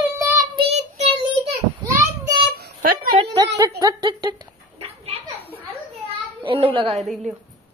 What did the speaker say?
हट, हट, हट, हट, हट, हट, हट। इन्नू लगाए दी लियो।